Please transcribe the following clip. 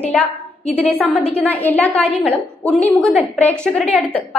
ഇതിനെ സംബന്ധിക്കുന്ന എല്ലാ കാര്യങ്ങളും ഉണ്ണി മുകുന്ദൻ പ്രേക്ഷകരുടെ അടുത്ത്.